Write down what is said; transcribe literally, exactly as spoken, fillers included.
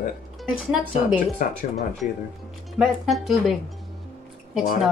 It's not too big. It's not too much either. But it's not too big. It's Water.